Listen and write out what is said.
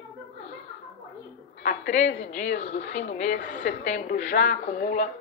Há 13 dias do fim do mês, setembro já acumula